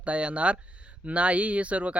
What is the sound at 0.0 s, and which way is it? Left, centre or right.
Speech, right.